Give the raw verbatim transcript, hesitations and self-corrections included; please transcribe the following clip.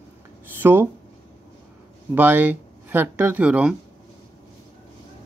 So by factor theorem.